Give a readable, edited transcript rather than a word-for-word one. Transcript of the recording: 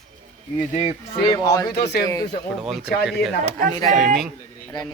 ये देख, सेम अभी तो same to same. Football, cricket खेळतात, स्विमिंग.